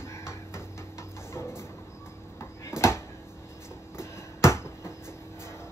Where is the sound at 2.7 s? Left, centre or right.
Left.